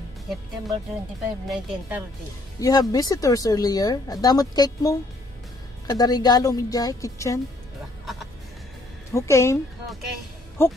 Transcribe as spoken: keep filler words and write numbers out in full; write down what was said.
September twenty-five, nineteen thirty. You have visitors earlier. Adamot cake mo. Kada regalo mi jay kitchen. Who came? Okay. Who